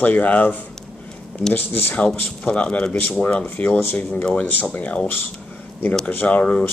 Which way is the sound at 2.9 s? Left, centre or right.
Left.